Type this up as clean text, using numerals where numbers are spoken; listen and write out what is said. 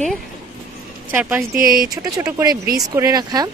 চারপাশ দিয়ে ছোট ছোট করে ব্রিজ করে রাখা।